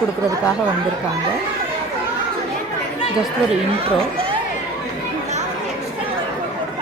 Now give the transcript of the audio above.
கொடுக்குறதுக்காக வந்திருக்காங்க. ஜஸ்ட் ஒரு இன்ட்ரோ.